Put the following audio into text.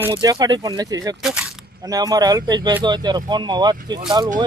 હું દેખાડી પણ નથી શકતો. અને અમારા અલ્પેશભાઈ તો અત્યારે ફોનમાં વાતચીત ચાલુ હોય.